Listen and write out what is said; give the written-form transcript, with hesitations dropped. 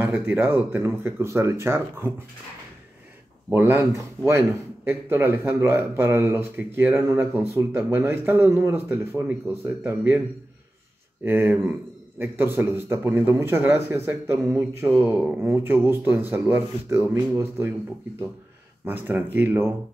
Retirado, tenemos que cruzar el charco volando. Bueno, Héctor Alejandro, para los que quieran una consulta, bueno, ahí están los números telefónicos, también. Héctor se los está poniendo. Muchas gracias, Héctor. Mucho, mucho gusto en saludarte este domingo. Estoy un poquito más tranquilo.